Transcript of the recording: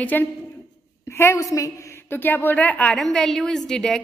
है उसमें। तो क्या बोल रहा है, RM value is